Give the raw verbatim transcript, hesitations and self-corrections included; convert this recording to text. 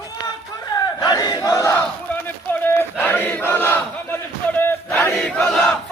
কোরআন পড়ে, নামাজ পড়ে।